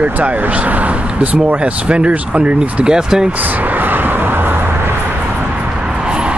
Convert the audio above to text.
Tires. This mower has fenders underneath the gas tanks.